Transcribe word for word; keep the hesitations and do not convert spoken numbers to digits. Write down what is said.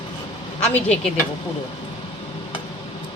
আমি ঢেকে দেবো পুরো।